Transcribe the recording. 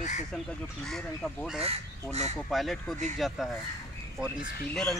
Station का जो पीले रंग का बोर्ड है वो लोको पायलट को दिख जाता है और इस पीले रंग।